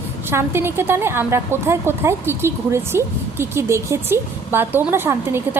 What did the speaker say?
শান্তিনিকেতনে আমরা কোথায় কোথায় কি কি ঘুরেছি, কি কি দেখেছি, বা তোমরা শান্তিনিকেতন।